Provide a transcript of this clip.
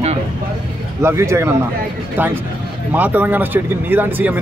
Love you Jagan అన్న, thanks. మా తెలంగాణ స్టేట్కి నీలాంటి సీఎం.